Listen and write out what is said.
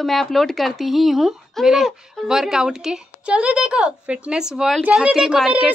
तो मैं अपलोड करती ही हूँ मेरे वर्कआउट के। जल्दी देखो fitness world Khatri market.